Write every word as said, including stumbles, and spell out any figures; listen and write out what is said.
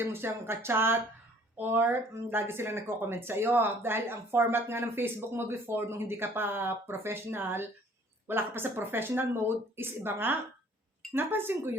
Mo siyang ka-chat or mm, lagi silang nagko-comment sa iyo. Dahil ang format nga ng Facebook mo before, nung hindi ka pa professional, wala ka pa sa professional mode, is iba nga. Napansin ko.